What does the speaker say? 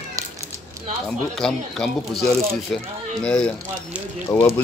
Ka m bupụziere ife nee ya o wee bụrụ.